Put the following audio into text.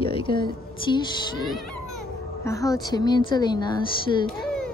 有一个基石，然后前面这里呢是。